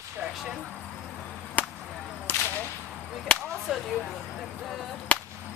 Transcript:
Direction. Okay. We could also do.